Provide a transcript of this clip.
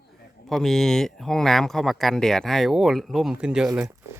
พอมีห้องน้ำเข้ามากันแดดให้โอ้ร่มขึ้นเยอะเลย